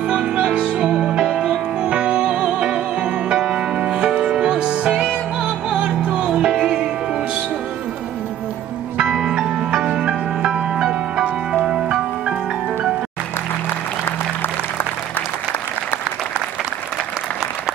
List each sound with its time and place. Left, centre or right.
0.1 s music: right
9.0 s music: centre